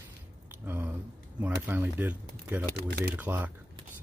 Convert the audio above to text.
When I finally did get up, it was 8 o'clock.